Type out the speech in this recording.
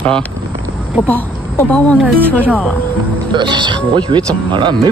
啊！我包忘在车上了。我以为怎么了？没。